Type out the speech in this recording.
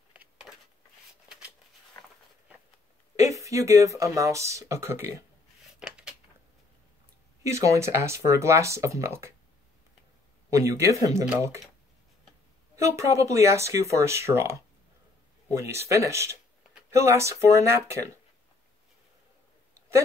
If you give a mouse a cookie, he's going to ask for a glass of milk. When you give him the milk, he'll probably ask you for a straw. When he's finished, he'll ask for a napkin. Then